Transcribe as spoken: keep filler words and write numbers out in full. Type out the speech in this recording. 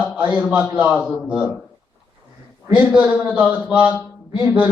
Ayırmak lazımdır. Bir bölümünü dağıtmak, bir bölümünü